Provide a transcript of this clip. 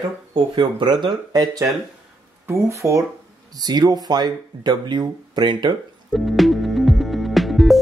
Of your Brother HL2405W printer.